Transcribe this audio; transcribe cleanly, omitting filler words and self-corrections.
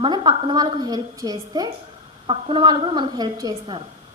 మనం పక్కన వాళ్ళకు హెల్ప్ చేస్తే పక్కన వాళ్ళు కూడా మనకు హెల్ప్ చేస్తారు.